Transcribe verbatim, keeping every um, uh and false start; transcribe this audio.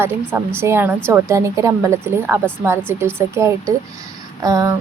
കാര്യം സംശയമാണ്. ചോറ്റാനിക്കര അമ്പലത്തിൽ അപസ്മാര ചികിത്സയ്ക്കായിട്ട്.